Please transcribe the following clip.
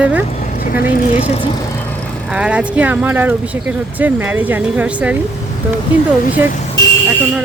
দেবে, সেখানেই নিয়ে এসেছি। আর আজকে আমার আর অভিষেকের হচ্ছে ম্যারেজ অ্যানিভার্সারি। তো কিন্তু অভিষেক এখনও।